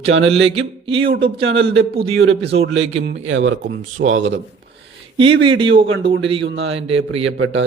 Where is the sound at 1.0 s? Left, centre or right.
Right.